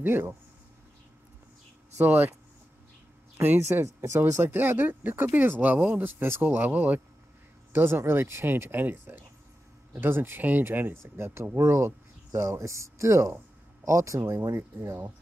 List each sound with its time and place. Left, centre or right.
0.0 s speech: right
2.0 s speech: right
3.3 s speech: right
3.8 s speech: right
4.4 s speech: right
5.6 s speech: right
6.0 s speech: right
6.4 s speech: right
7.7 s speech: right
9.9 s speech: right
11.0 s speech: right
12.3 s speech: right